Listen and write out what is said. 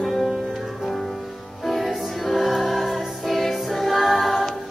Here's to us, here's to love.